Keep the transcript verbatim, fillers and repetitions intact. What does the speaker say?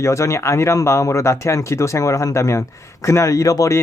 여전히 안일한 마음으로 나태한 기도 생활을 한다면 그날 잃어버린